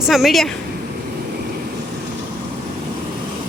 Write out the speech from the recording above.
Media.